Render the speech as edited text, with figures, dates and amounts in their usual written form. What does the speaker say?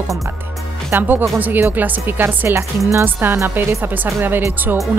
Combate. Tampoco ha conseguido clasificarse la gimnasta Ana Pérez a pesar de haber hecho una